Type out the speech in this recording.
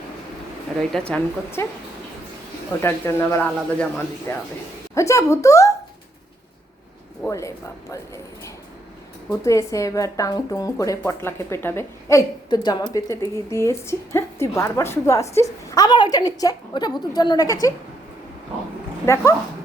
আর ওইটা চান করছে, ওটার জন্য আবার আলাদা জামা দিতে হবে। হয়েছে ভূতু? ওলে বাপালে, ভূতু এসে এবার টাং টুং করে পটলাকে পেটাবে। এই তোর জামা পেতে দিয়ে এসছি, হ্যাঁ তুই বারবার শুধু আসছিস, আবার ওইটা নিচ্ছে, ওইটা ভূতুর জন্য রেখেছি, দেখো।